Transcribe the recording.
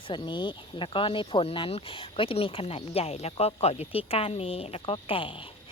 ส่วนนี้แล้วก็ในผลนั้นก็จะมีขนาดใหญ่แล้วก็เกาะอยู่ที่ก้านนี้แล้วก็แก่